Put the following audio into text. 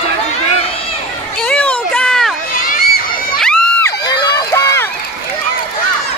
赢5个，赢6个。